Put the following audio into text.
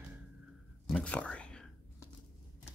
McFlurry.